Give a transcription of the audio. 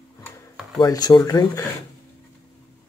While soldering.